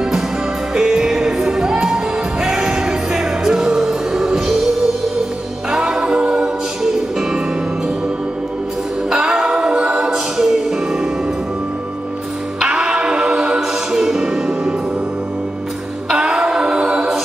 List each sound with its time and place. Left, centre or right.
0.7 s music: centre
5.7 s music: centre
9.1 s music: centre
12.5 s music: centre
16.1 s music: centre